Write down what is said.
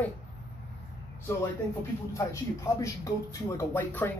So I think for people who do Tai Chi, you probably should go to like a white crane.